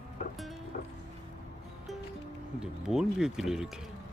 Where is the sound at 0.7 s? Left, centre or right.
Left.